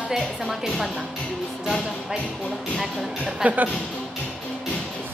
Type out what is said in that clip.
Siamo anche in pandan. Giorgia, vai di culo. Eccola, perfetto.